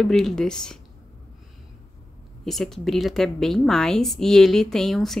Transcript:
O brilho desse. Esse aqui brilha até bem mais e ele tem um